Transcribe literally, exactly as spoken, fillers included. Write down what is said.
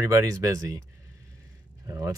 Everybody's busy. So let's